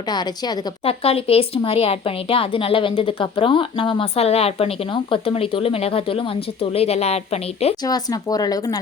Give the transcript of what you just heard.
அரைச்சி அதுக்கு தக்காளி பேஸ்ட் மாதிரி ஆட் பண்ணிவிட்டு அது நல்லா வெந்ததுக்கப்புறம் நம்ம மசாலாலாம் ஆட் பண்ணிக்கணும். கொத்தமல்லி தூள், மிளகாத்தூள், மஞ்சத்தூள் இதெல்லாம் ஆட் பண்ணிவிட்டு பச்சை வாசனை போகிற அளவுக்கு.